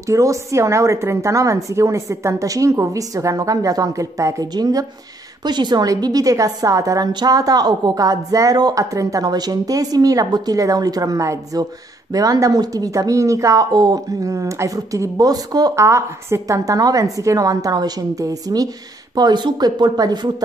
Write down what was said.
Rossi a 1,39 € anziché 1,75 €, ho visto che hanno cambiato anche il packaging. Poi ci sono le bibite cassate aranciata o Coca Zero a 39 centesimi, la bottiglia da 1,5 litro. Bevanda multivitaminica o ai frutti di bosco a 79 anziché 99 centesimi. Poi succo e polpa di frutta.